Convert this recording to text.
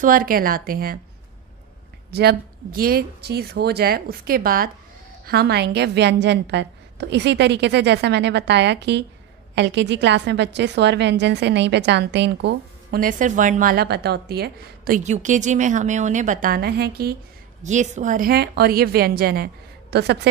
स्वर कहलाते हैं। जब ये चीज़ हो जाए उसके बाद हम आएंगे व्यंजन पर। तो इसी तरीके से जैसा मैंने बताया कि LKG class में बच्चे स्वर व्यंजन से नहीं पहचानते इनको, उन्हें सिर्फ वर्णमाला पता होती है। तो UKG में हमें उन्हें बताना है कि ये स्वर हैं और ये व्यंजन है। तो सबसे